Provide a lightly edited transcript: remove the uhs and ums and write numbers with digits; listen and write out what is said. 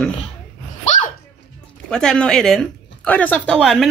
What time now, Aiden? Oh, just after 1.